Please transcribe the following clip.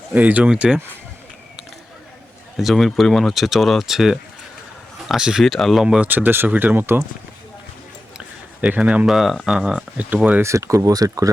এই জমিতে জমির পরিমাণ হচ্ছে চওড়া হচ্ছে 80 ফিট আর লম্বা হচ্ছে 150 ফিটের মতো। এখানে আমরা একটু পরে সেট করব, সেট করে।